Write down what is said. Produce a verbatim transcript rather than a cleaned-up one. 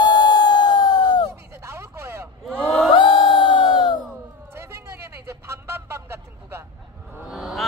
이제 나올 거예요. 제 생각에는 이제 밤밤밤 같은 구간.